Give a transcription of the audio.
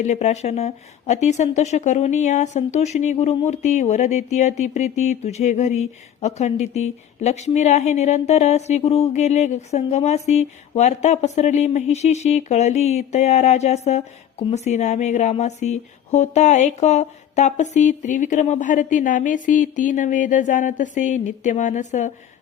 प्राशन. अति संतोष करुनिया संतोषिनी गुरुमूर्ती वर देती अति प्रीती तुझे घरी अखंडिती लक्ष्मी राहे निरंतर. श्री गुरु गेले संगमासी वार्ता पसरली महिषीशी कळली तया राजास. कुमसी नामे ग्रामासी होता एक तापसी त्रिविक्रम भारती नामेसी तीन वेद जाणतसे नित्यमानस.